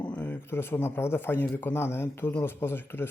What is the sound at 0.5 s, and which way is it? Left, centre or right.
Speech, left.